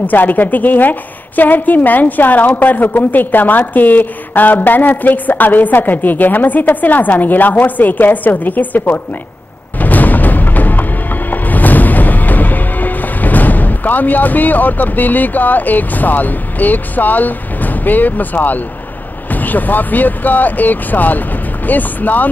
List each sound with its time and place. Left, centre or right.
0.0 s a woman's voice: left
9.8 s music: left
19.3 s a woman's voice: left